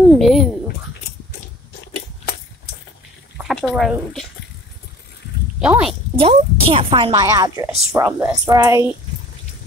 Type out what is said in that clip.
No. Crapper Road. Y'all can't find my address from this, right?